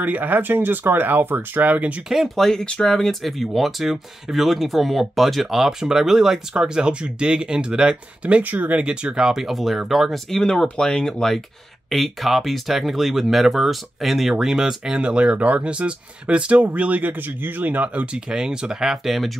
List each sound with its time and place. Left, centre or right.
0.0 s speech: right
2.0 s speech: centre
8.4 s speech: right
8.8 s speech: centre
10.4 s speech: centre; by 18.0 s right
18.1 s speech: centre